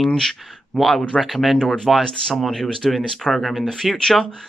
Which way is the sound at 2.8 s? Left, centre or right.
Centre.